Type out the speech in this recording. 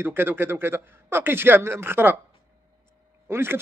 وكذا وكذا وكذا. ما بقيتش كاع مخطره، وليت.